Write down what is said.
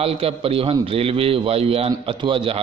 का परिवहन रेलवे, वायुयान अथवा जहाज।